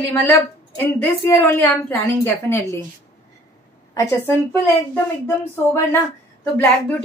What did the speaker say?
मतलब in this year only I am planning definitely. अच्छा, simple एकदम एकदम सोबर ना, तो ब्लैक ब्यूटी।